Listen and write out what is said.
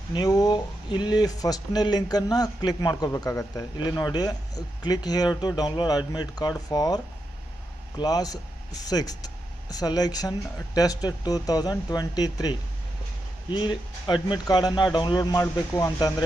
ನೀವು ಇಲ್ಲಿ ಫಸ್ಟ್ನೇ ಲಿಂಕನ್ನು ಕ್ಲಿಕ್ ಮಾಡ್ಕೋಬೇಕಾಗತ್ತೆ. ಇಲ್ಲಿ ನೋಡಿ, "Click here to download admit card for class sixth selection test 2023." ಈ ಅಡ್ಮಿಟ್ ಕಾರ್ಡನ್ನು ಡೌನ್ಲೋಡ್ ಮಾಡಬೇಕು ಅಂತಂದರೆ.